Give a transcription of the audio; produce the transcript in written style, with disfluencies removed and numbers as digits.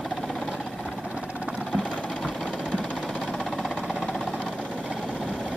(no speech)